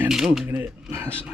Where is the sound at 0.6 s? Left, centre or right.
Right.